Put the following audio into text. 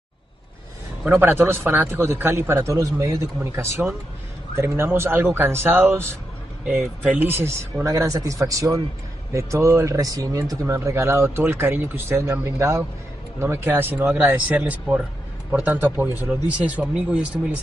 Bueno, para todos los fanáticos de Cali, para todos los medios de comunicación, terminamos algo cansados, felices, con una gran satisfacción de todo el recibimiento que me han regalado, todo el cariño que ustedes me han brindado. No me queda sino agradecerles por tanto apoyo. Se los dice su amigo y este humilde.